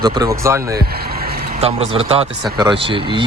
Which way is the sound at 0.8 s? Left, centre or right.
Right.